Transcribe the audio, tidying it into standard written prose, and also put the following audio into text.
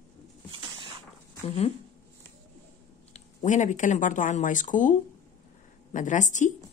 وهنا بيتكلم برضو عن my school، مدرستي.